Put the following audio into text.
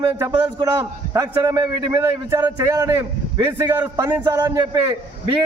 మేము చెప్పదలుచుకున్నాం. తక్షణమే వీటి మీద విచారణ చేయాలని, వీసీ గారు స్పందించాలని చెప్పి.